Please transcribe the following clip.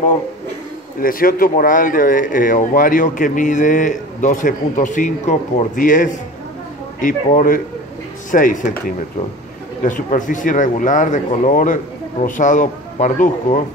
Lesión tumoral de ovario que mide 12.5 por 10 y por 6 centímetros. De superficie irregular, de color rosado parduzco.